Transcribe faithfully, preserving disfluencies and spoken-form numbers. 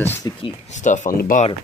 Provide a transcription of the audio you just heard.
The sticky stuff on the bottom.